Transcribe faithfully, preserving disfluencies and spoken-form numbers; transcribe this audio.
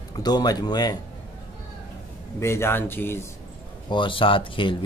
दो मजमुए बेजान चीज़ और सात खेल भी।